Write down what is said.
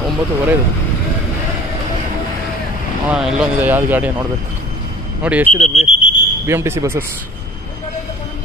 9:30 ಇದೆ. ಹಾಂ, ಇಲ್ಲೊಂದಿದೆ, ಯಾವ್ದು ಗಾಡಿ ನೋಡಬೇಕು. ನೋಡಿ ಎಷ್ಟಿದೆ BMTC buses.